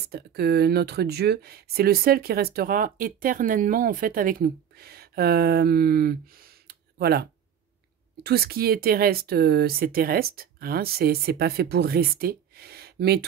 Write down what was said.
Que notre Dieu, c'est le seul qui restera éternellement en fait avec nous. Voilà. Tout ce qui est terrestre, c'est terrestre, hein, c'est pas fait pour rester. Mais